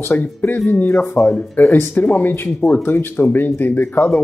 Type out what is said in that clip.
Consegue prevenir a falha. É extremamente importante também entender cada